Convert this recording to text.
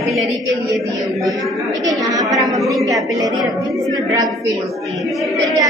Capillary के लिए दिए हुए हैं, ठीक है। यहाँ पर हम अपनी कैपिलरी रखते हैं जिसमें ड्रग फिल होती है। फिर क्या?